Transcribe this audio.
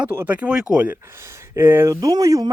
Отакий колір. Думаю, в